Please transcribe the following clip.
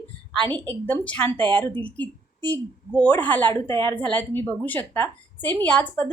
आणि एकदम छान तयार होतील. किती गोड हा लाडू तयार झाला आहे तुम्ही बघू शकता. सेम याच पद्धतीने.